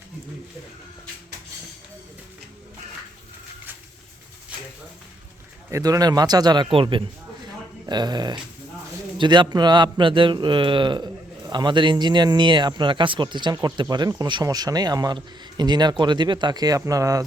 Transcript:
এই ধরনের মাচা যারা করবেন, যদি আপনারা আপনাদের আমাদের ইঞ্জিনিয়ার নিয়ে আপনারা কাজ করতে চান, করতে পারেন, কোনো সমস্যা নেই। আমার ইঞ্জিনিয়ার করে দিবে, তাকে আপনারা।